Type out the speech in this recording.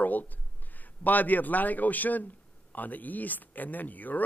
By the Atlantic Ocean on the east and then Europe.